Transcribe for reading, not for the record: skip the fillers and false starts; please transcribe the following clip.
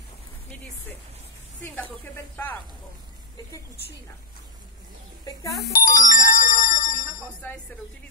Mi disse: "Sindaco, che bel parco e che cucina. Peccato che, dato il nostro clima, possa essere utilizzato."